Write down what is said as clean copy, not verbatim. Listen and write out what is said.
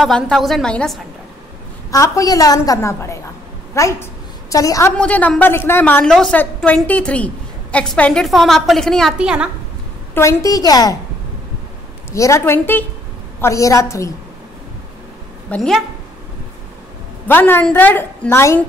1000 minus 100। आपको ये learn करना पड़ेगा, राइट। चलिए अब मुझे नंबर लिखना है, मान लो 23, एक्सपेंडेड फॉर्म आपको लिखनी आती है ना। 20 क्या है, ये रहा 20 और ये रहा 3, बन गया। 190।